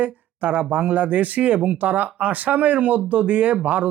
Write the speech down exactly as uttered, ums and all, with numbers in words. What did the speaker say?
তারা বাংলাদেশি এবং তারা আসামের মধ্য দিয়ে ভারত।